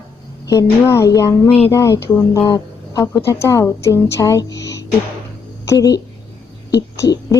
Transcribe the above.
เห็นว่ายังไม่ได้ทูลลาพระพุทธเจ้า จึงใช้อิทธิฤท